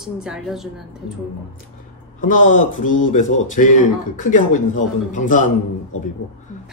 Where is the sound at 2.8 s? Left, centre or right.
Left.